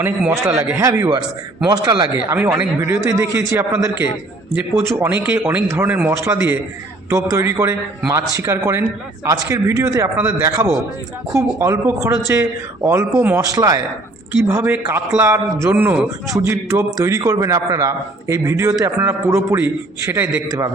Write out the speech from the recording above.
অনেক মশলা লাগে। হ্যাঁ ভিউয়ার্স, মশলা লাগে। আমি অনেক ভিডিওতেই দেখিয়েছি আপনাদেরকে যে প্রচুর অনেকেই অনেক ধরনের মশলা দিয়ে টোপ তৈরি করে মাছ শিকার করেন। আজকের ভিডিওতে আপনাদের দেখাবো খুব অল্প খরচে অল্প মশলায় কিভাবে কাতলার জন্য সুজির টোপ তৈরি করবেন আপনারা। এই ভিডিওতে আপনারা পুরোপুরি সেটাই দেখতে পাবেন।